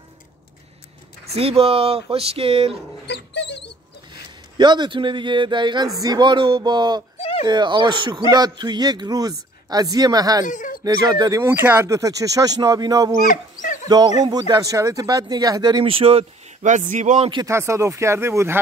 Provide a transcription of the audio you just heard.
زیبا خوشگل، یادتونه دیگه دقیقا زیبا رو با آقا شکلات تو یک روز از یه محل نجات دادیم. اون که هر دوتا چشاش نابینا بود، داغون بود، در شرایط بد نگهداری می‌شد و زیبا هم که تصادف کرده بود.